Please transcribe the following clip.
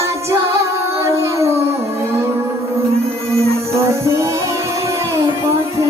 চলে পথে পথে।